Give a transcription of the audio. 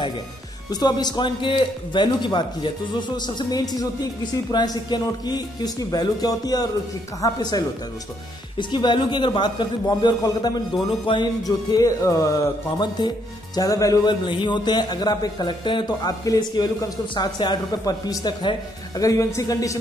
गया। दोस्तों अब इस कॉइन के वैल्यू की बात की जाए तो दोस्तों सबसे मेन चीज होती है किसी पुराने सिक्के नोट की कि उसकी वैल्यू क्या होती है और कहाँ पे सेल होता है। दोस्तों इसकी वैल्यू की अगर बात करते हैं, बॉम्बे और कोलकाता में दोनों कॉइन जो थे कॉमन थे, ज्यादा वैल्यूएबल नहीं होते हैं। अगर आप एक कलेक्टर हैं तो आपके लिए इसकी वैल्यू कम से कम 7 से 8 रुपए पर पीस तक है। अगर यूएनसी कंडीशन।